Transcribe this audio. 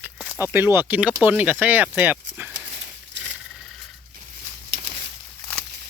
เอาไปลวกกินกับป่นนี่ก็แซ่บแซ่บ